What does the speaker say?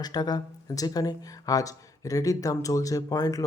টাকা, যেখানে আজ রেডির দাম চলছে পয়েন্ট।